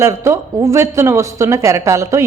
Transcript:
తో ఉవ్వెత్తున వస్తున్న కెరటాలతో.